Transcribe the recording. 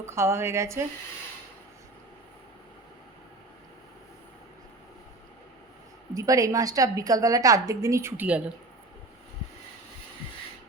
খাওয়া হয়ে গেছে। দীপার এই মাসটা বিকালবেলাটা অর্ধেক দিনই ছুটি গেল।